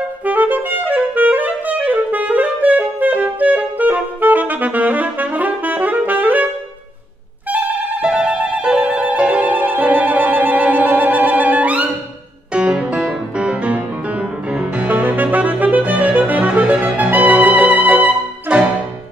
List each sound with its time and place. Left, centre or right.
0.2 s clarinet: right
8.0 s music: right
14.8 s music: right